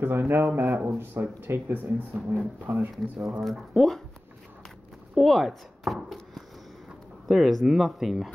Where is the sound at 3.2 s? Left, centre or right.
Centre.